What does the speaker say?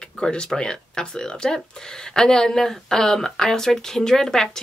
Gorgeous, brilliant. Absolutely loved it. And then I also read Kindred by